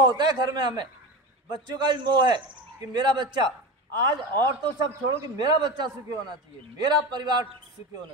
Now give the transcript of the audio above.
होता है घर में, हमें बच्चों का भी मोह है कि मेरा बच्चा आज, और तो सब छोड़ो कि मेरा बच्चा सुखी होना चाहिए, मेरा परिवार सुखी होना।